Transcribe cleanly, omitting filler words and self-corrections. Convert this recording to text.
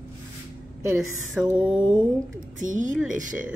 It is so delicious.